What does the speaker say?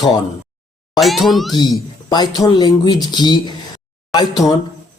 Python কি? Python language কি? Python.